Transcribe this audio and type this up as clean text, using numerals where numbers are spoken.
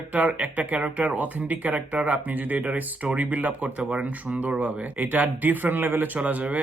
একটা character, authentic character, আপনি যদি এটার story build up করতে পারেন সুন্দরভাবে, এটা ডিফারেন্ট লেভেলে চলে যাবে।